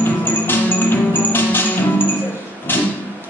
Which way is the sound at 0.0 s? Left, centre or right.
Left.